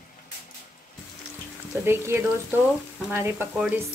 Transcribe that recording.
तो देखिए दोस्तों, हमारे पकौड़े।